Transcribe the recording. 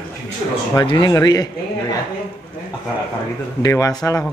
Bajunya ngeri eh. Akar-akar gitu. Dewasa lah.